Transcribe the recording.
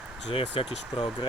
Że jest jakiś progres.